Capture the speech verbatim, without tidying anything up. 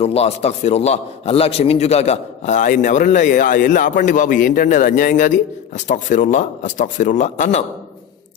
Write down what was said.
అస్తగ్ఫిరుల్లాహ్, అల్లా క్షమించుగాక, ఆయన్ని ఎవరిని వెళ్ళి ఆపండి బాబు, ఏంటండి అది అన్యాయం కాదు, అస్తగ్ఫిరుల్లాహ్ అస్తగ్ఫిరుల్లాహ్ అన్నాం.